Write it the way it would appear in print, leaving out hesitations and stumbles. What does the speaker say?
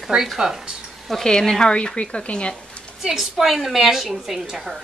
Pre-cooked. Okay, and then how are you pre-cooking it? To explain the mashing thing to her.